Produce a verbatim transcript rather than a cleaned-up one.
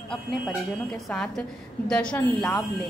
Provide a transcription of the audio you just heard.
अपने परिजनों के साथ दर्शन लाभ लें।